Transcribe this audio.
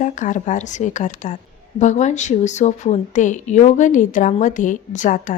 कारभार स्वीकारतात. भगवान शिव झोपून ते योगनिद्रामध्ये जातात.